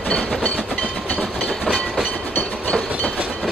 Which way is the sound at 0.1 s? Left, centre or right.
Left.